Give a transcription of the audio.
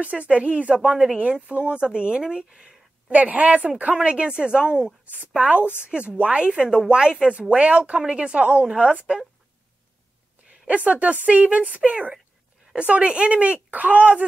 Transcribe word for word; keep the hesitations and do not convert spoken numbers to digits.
That he's up under the influence of the enemy that has him coming against his own spouse, his wife, and the wife as well coming against her own husband. It's a deceiving spirit. And so the enemy causes